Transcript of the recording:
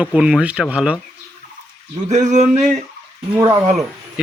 কোন মহিষটা ভালো? দুধের জন্যে মোরা ভালো।